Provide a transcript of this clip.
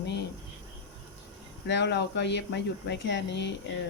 นี่ แล้วเราก็เย็บมาหยุดไว้แค่นี้